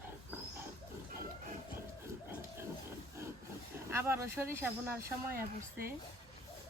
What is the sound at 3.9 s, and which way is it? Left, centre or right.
Speech, centre.